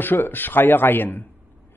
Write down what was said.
Schreiereien.